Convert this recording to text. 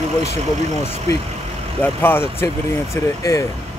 Situation, but we're gonna speak that positivity into the air.